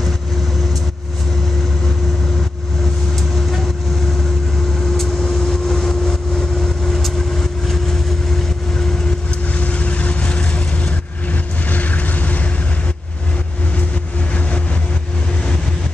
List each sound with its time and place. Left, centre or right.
4.9 s vehicle: centre
9.5 s vehicle: left